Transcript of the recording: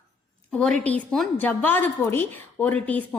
1 teaspoon, ஜவ்வாது பொடி 1 teaspoon.